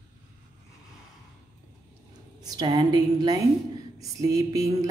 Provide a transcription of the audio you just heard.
Standing line, sleeping.